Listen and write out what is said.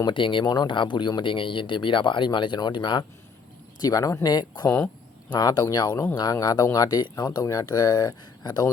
မတင်ခင်ပေါ့နော်ဒါဗီဒီယိုမတင်ခင်ရင်တင်ပေးတာပါ။အဲ့ဒီမှာလည်းကျွန်တော်ဒီမှာကြည့်ပါနော်2ခွန်5 3ညအောင်နော်5 5 3 5 1နော်3 3